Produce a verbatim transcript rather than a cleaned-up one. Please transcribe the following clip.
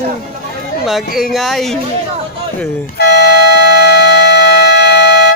Mag-ingay.